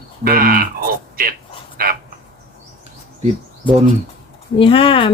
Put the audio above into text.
บน 5 6 7ครับ ติดบน มีห้า